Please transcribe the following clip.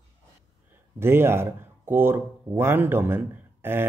They are core 1 domain and